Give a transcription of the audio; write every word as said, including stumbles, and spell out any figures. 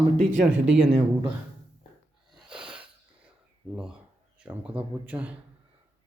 مٹی چ چھڈی جاندے آ بوٹ۔ لو، چمکدا پوچا۔